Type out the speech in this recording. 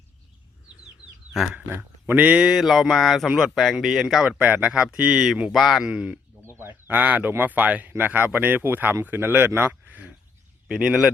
นะวันนี้เรามาสำรวจแปลง DN 988นะครับ ที่หมู่บ้าน ดงมะไฟ ดงมะไฟนะครับ วันนี้ผู้ทำคือนันเลิศเนาะ ปีนี้นันเลิศ